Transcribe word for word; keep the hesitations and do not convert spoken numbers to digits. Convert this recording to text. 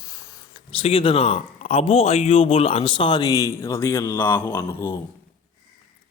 சையதுனா அபு அய்யூபுல் அன்சாரி ரதியல்லாஹு அன்ஹு.